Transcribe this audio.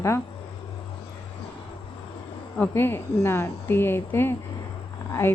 Okay, నా tea అయితే.